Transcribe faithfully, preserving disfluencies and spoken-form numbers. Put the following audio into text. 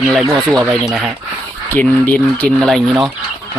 อะไรมั่วซั่วไปเนี่ยนะฮะ กินดินกินอะไรอย่างนี้เนาะ